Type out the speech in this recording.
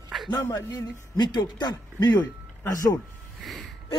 Na malili, mitoki, tala, miyoyo na zolo.